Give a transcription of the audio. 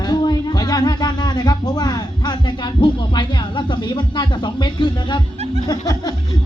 ด้วยนะคะ ขออนุญาตฮะด้านหน้านะครับ เพราะว่าถ้าในการพุ่งออกไปเนี่ยรัศมีมันน่าจะ 2 เมตรขึ้นนะครับ